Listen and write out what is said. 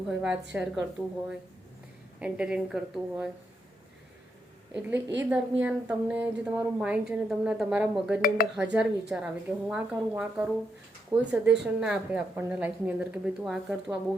હોય, વાત શેર કરતું હોય, એન્ટરટેન કરતું હોય. એટલે એ દરમિયાન તમને જે તમારું માઇન્ડ છે ને, તમને તમારા મગજની અંદર હજાર વિચાર આવે કે હું આ કરું, આ કરું. કોઈ સજેશન ના આપે આપણને લાઈફની અંદર કે ભાઈ, તું આ કર, તું આ બહુ.